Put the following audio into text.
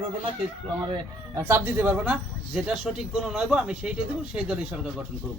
পারবো না, কেউ আমার চাপ দিতে পারবো না। যেটা সঠিক কোনো নয়ব আমি সেইটাই দেবো, সেই দলই সরকার গঠন করবো।